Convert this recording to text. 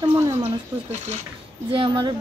মনের মানুষ খুঁজতেছি যে আমার।